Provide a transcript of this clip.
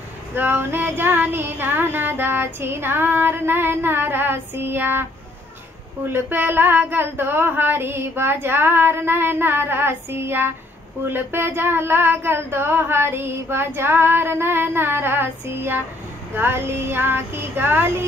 गौने जानी नाना छिनार नैना रसिया। पुल पे लागल दोहरी बाजार नैना रसिया। पुल पे जा लागल दोहरी बाजार नैना रसिया। गालियाँ की गाली।